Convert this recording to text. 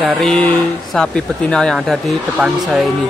Dari sapi betina yang ada di depan saya ini.